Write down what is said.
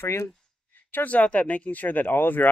For you? Turns out that making sure that all of your